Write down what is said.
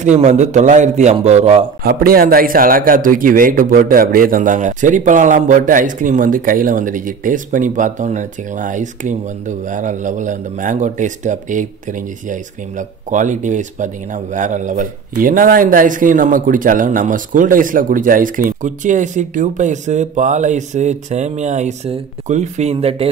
Ice cream வந்து 950 ரூபா. அப்படியே அந்த ஐஸ் அழகா தூக்கி வெயிட்டு போட்டு அப்படியே தந்தாங்க. செரி பழம்லாம் போட்டு ஐஸ்கிரீம் வந்து கையில் வந்துடுச்சு. டேஸ்ட் பண்ணி பார்த்தோம்னு நினச்சிக்கலாம், ஐஸ்கிரீம் வந்து வேற லெவலில் அந்த மேங்கோ டேஸ்ட்டு அப்படியே தெரிஞ்சிச்சு ஐஸ்கிரீமில். குவாலிட்டி வைஸ் பார்த்தீங்கன்னா வேற லெவல். என்னதான் இந்த ஐஸ்கிரீம் நம்ம குடித்தாலும் நம்ம ஸ்கூல் டேஸில் குடித்த ஐஸ்கிரீம், குச்சி ice, tube ice, பால் ஐஸு, சேமியா ஐஸு, குல்ஃபி, இந்த டேஸ்ட்.